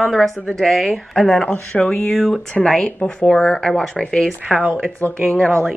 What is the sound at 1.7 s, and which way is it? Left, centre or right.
Speech, centre.